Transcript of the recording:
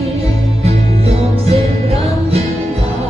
Juoksen rantaan.